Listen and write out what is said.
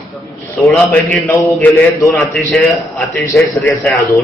16 पैकी 9 गेले, 2 अतिशय अतिशय सिरियस आहे अजून.